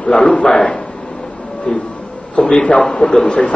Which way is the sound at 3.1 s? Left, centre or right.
Centre.